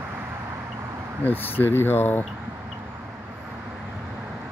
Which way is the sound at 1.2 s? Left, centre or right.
Left.